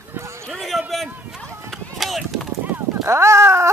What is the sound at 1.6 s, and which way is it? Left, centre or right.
Run, centre.